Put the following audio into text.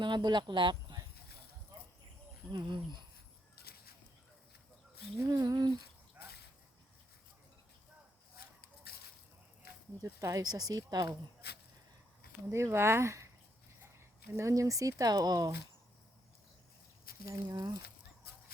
Mga bulaklak. Ayun. Dito tayo sa sitaw. O, diba? Ganun yung sitaw, oh. Ganyan.